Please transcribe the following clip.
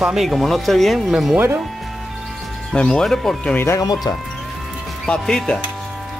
Para mí, como no esté bien, me muero. Me muero porque mira cómo está. Pastita.